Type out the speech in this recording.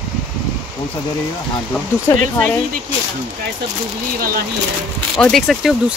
कौन सा दे रही हो? हाँ, दो। अब दूसरा दिखा रहे हैं। देखिए, सब दुबली वाला ही है। और देख सकते हो दूसरा।